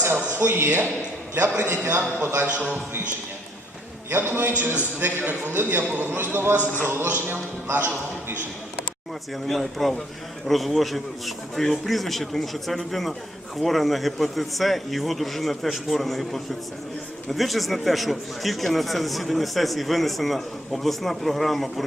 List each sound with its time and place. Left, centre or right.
0.0 s a man's voice: right
2.4 s a man's voice: right
4.1 s a man's voice: right
9.5 s a man's voice: centre